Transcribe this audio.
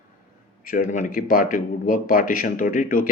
చూడండి, మనకి wood work partition తోటి టూ.